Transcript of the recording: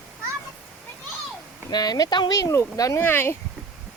ไหนไม่ต้องวิ่งลูกเดี๋ยวเหนื่อย